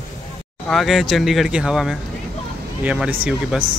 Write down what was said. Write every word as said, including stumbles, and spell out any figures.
आ गए चंडीगढ़ की हवा में। ये हमारी सी यू की बस।